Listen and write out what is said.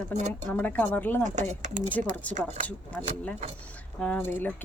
അപ്പം ഞാൻ നമ്മുടെ കവറിൽ നട്ട ഇഞ്ചി കുറച്ച് പറിച്ചു. നല്ല വെയിലൊക്കെ.